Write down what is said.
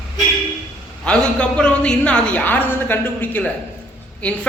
அதுக்கப்புறம் வந்து இன்னும் அது யாருதுன்னு கண்டுபிடிக்கல.